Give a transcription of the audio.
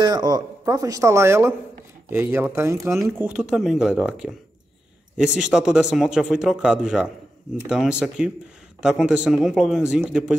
Ó, pra instalar ela, e aí ela tá entrando em curto também, galera, ó, aqui, ó. Esse estator dessa moto já foi trocado já. Então isso aqui tá acontecendo algum probleminha que depois.